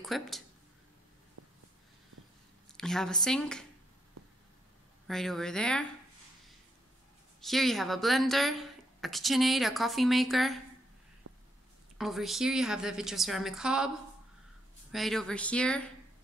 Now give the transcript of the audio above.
Equipped. You have a sink right over there. Here you have a blender, a KitchenAid, a coffee maker. Over here you have the vitroceramic hob. Right over here.